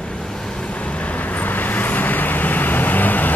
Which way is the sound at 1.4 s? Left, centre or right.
Left.